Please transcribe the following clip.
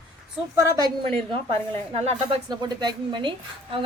சூப்பராக பேக்கிங் பண்ணியிருக்கோம் பாருங்களேன். நல்லா அட்டை பாக்ஸில் போட்டு பேக்கிங் பண்ணி அவங்க.